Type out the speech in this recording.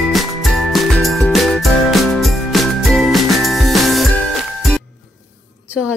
So.